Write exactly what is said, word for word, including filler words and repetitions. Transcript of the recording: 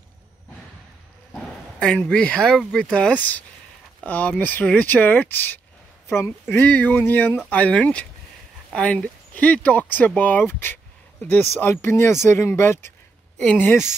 And we have with us uh, Mister Richards from Reunion Island, and he talks about this Alpinia zerumbet in his.